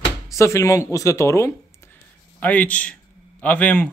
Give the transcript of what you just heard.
Să filmăm uscătorul. Aici avem